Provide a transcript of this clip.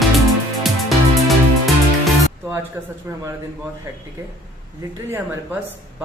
तो आज का सच में हमारा दिन बहुत हेक्टिक है। लिटरली हमारे पास।